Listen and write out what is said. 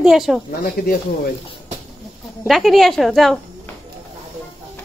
দিয়ে আসো, নানাকে দিয়ে আসো মোবাইল, ডাকে নিয়ে আসো, যাও।